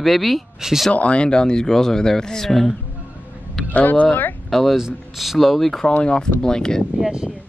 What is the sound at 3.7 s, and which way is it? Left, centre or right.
Speech, left.